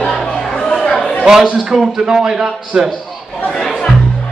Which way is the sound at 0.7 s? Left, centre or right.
Centre.